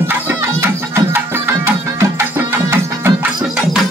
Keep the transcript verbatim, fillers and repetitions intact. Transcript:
(no speech)